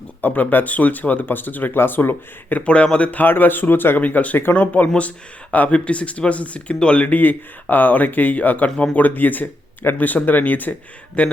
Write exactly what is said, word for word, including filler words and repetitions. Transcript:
আমরা ব্যাচ চলছে, আমাদের পাঁচটা ছটা ক্লাস হলো। এরপরে আমাদের থার্ড ব্যাচ শুরু হচ্ছে আগামীকাল, সেখানেও almost fifty sixty percent seat কিন্তু অলরেডি অনেকেই কনফার্ম করে দিয়েছে, অ্যাডমিশন তারা নিয়েছে। দেন।